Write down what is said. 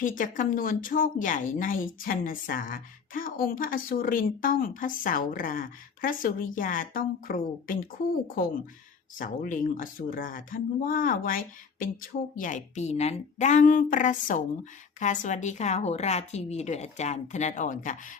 พี่จะคำนวณโชคใหญ่ในชนสา ถ้าองค์พระอสุรินต้องพระเสารา พระสุริยาต้องครูเป็นคู่คง เสาเล็งอสุราท่านว่าไว้เป็นโชคใหญ่ปีนั้น ดังประสงค์ค่ะสวัสดีค่ะโหราทีวีโดยอาจารย์ธนอ่อนค่ะ